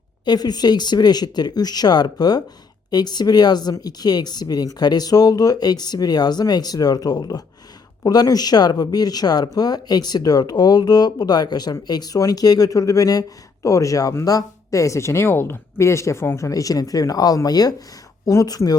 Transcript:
F üssü eksi 1 eşittir 3 çarpı eksi 1 yazdım, 2 eksi 1'in karesi oldu. Eksi 1 yazdım, eksi 4 oldu. Buradan 3 çarpı 1 çarpı eksi 4 oldu. Bu da arkadaşlarım eksi 12'ye götürdü beni. Doğru cevabım da D seçeneği oldu. Bileşke fonksiyonu içinin türevini almayı unutmuyoruz.